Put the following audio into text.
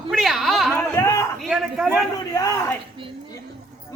அப்படியா? எனக்கு கல்யாணம்.